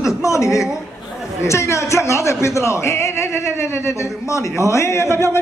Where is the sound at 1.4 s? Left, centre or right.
Left.